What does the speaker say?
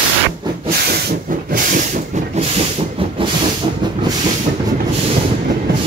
(no speech)